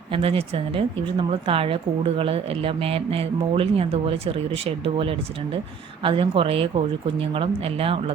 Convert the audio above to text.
എന്താണെന്ന് വെച്ചാൽ ഇവർ നമ്മൾ താഴെ കൂടുകൾ എല്ലാം മുകളിൽ ഞാൻ അതുപോലെ ചെറിയൊരു ഷെഡ് പോലെ അടിച്ചിട്ടുണ്ട്. അതിലും കുറേ കോഴിക്കുഞ്ഞുങ്ങളും എല്ലാം ഉള്ളത്.